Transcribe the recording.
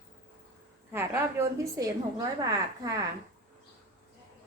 ค่ะ รอบโยนพิเศษ600 บาทค่ะ